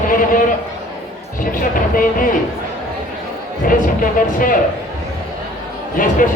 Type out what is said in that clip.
बरोबर शिक्षक प्रतिनिधी श्री सुकेकर सर, ज्येष्ठ.